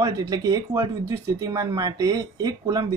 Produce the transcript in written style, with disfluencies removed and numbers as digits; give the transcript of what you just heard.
એટલે કે 1 વોલ્ટ વિદ્યુત સ્થિતિમાન માટે 1 કુલમ.